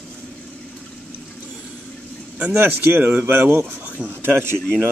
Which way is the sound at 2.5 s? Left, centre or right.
Right.